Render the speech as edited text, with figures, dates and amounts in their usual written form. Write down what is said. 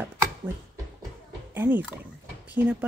With anything. Peanut butter.